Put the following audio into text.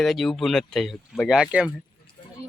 હજી ઊભું નથી થઈ શકતું. બાકી આ કેમ હે?